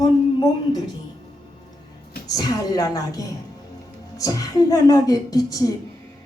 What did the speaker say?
몸들이 찬란하게 찬란하게 빛이.